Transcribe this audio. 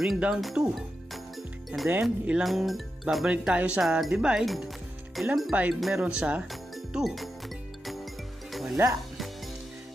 Bring down 2. And then, ilang, babalik tayo sa divide, ilang 5 meron sa 2? Wala.